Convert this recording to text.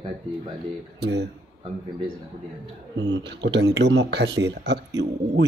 Kade ebaleka. Bamvimbezela kuleya ndawo. Kodwa ngithi lo uma ukukhahlela.